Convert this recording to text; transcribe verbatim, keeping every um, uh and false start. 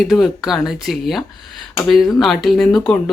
ഇത് വെക്കുകയാണ് ചെയ്യുക. അപ്പോൾ ഇത് നാട്ടിൽ നിന്ന് കൊണ്ടു.